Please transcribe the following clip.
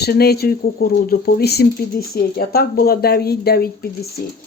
Пшеницю і кукурудзу по 8,50, а так була 9, 9,50.